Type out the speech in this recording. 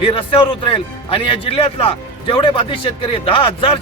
ही रस्त्यावर उतरेल आणि या जिल्ह्यातला जेवढे बाधित शेतकरी 10,000.